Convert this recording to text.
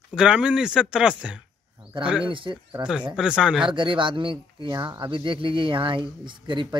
ग्रामीण इससे त्रस्त हैं। ग्रामीण इससे त्रस्त है, परेशान है। हर गरीब आदमी के यहाँ अभी देख लीजिए, यहाँ ही इस गरीब।